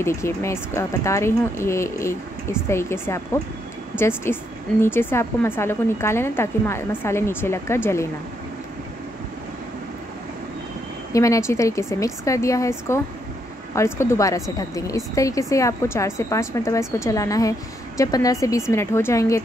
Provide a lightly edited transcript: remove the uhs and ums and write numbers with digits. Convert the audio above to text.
देखिए मैं इसका बता रही हूँ, ये इस तरीके से आपको जस्ट इस नीचे से आपको मसालों को निकाल लेना ताकि मसाले नीचे लगकर जले ना। ये मैंने अच्छी तरीके से मिक्स कर दिया है इसको और इसको दोबारा से ढक देंगे। इस तरीके से आपको 4 से 5 मरतबा इसको चलाना है। जब 15 से 20 मिनट हो जाएंगे।